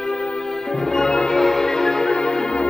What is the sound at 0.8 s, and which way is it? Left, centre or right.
Music, centre.